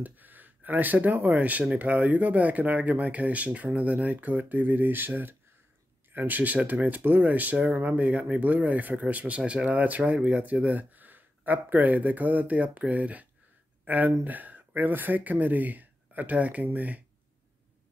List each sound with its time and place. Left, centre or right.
0.0 s speech: right